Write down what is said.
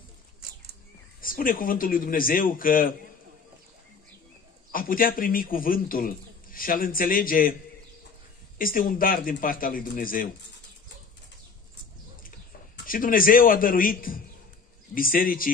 Spune cuvântul lui Dumnezeu că a putea primi cuvântul și a-l înțelege este un dar din partea lui Dumnezeu. Și Dumnezeu a dăruit bisericii.